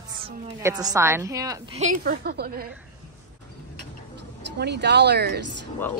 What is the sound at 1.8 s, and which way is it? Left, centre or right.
Speech, right.